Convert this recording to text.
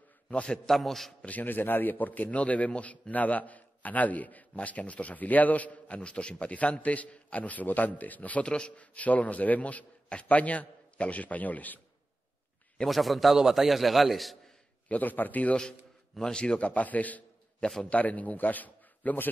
No aceptamos presiones de nadie porque no debemos nada a nadie, más que a nuestros afiliados, a nuestros simpatizantes, a nuestros votantes. Nosotros solo nos debemos a España y a los españoles. Hemos afrontado batallas legales que otros partidos no han sido capaces de afrontar en ningún caso. Lo hemos